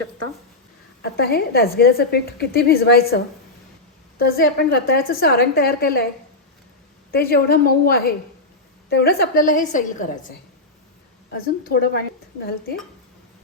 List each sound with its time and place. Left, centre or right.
1.0 s a woman's voice: left
4.2 s a woman's voice: left
7.1 s a woman's voice: left
11.3 s a woman's voice: left